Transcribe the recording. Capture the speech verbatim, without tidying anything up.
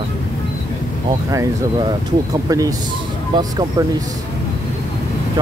All kinds of uh, tour companies, bus companies.